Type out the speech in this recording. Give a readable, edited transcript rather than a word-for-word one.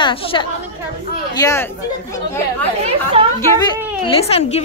Yeah. Okay. Give it. Listen, give.